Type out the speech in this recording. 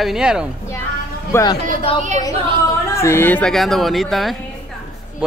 ¿Ya vinieron? Ya. Bueno. Sí, está quedando bonita, ¿eh?